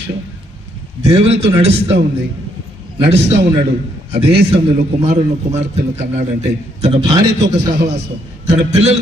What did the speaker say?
దేవునితో నడుస్తూ ఉంది, నడుస్తూ ఉన్నాడు. అదే సమయంలో కుమారులను కుమార్తెలను కన్నాడంటే తన భార్యతో ఒక సహవాసం, తన పిల్లలు.